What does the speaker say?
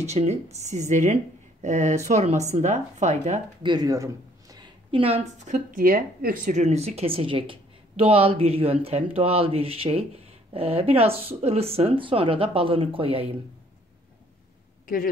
İçin sizlerin sormasında fayda görüyorum. İnan kıp diye öksürüğünüzü kesecek. Doğal bir yöntem, doğal bir şey. Biraz ılısın, sonra da balını koyayım.